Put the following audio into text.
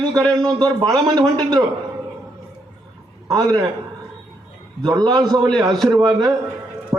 ಇದು ಕರೆ ಅನ್ನುವಂಥವ್ರು ಭಾಳ ಮಂದಿ ಹೊಂಟಿದ್ರು. ಆದರೆ ದೊಡ್ಡಲಾಲ್ ಸವಲಿ ಆಶೀರ್ವಾದ.